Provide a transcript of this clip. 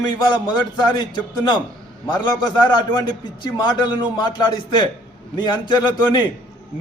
ఇవాళ మొదటిసారి చెప్తున్నాం, మరొకసారి అటువంటి పిచ్చి మాటలను మాట్లాడిస్తే నీ అనుచరులతోని.